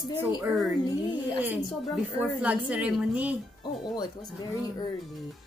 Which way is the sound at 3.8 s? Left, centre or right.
Centre.